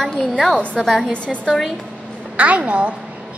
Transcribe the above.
He knows about his history? I know.